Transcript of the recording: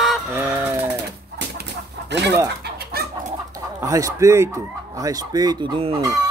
Vamos lá. A respeito de um.